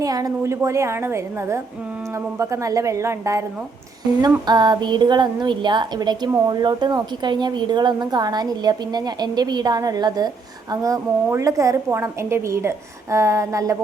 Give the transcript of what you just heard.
നൂല് പോലെയാണ് വരുന്നത്. മുമ്പൊക്കെ നല്ല വെള്ളം ഉണ്ടായിരുന്നു. ഇന്നും വീടുകളൊന്നുമില്ല. ഇവിടേക്ക് മുകളിലോട്ട് നോക്കിക്കഴിഞ്ഞാൽ വീടുകളൊന്നും കാണാനില്ല. പിന്നെ എന്റെ വീടാണുള്ളത്. അങ്ങ് മുകളിൽ കയറി പോകണം എന്റെ വീട്. നല്ല.